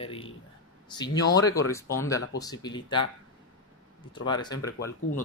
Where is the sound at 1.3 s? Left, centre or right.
Centre.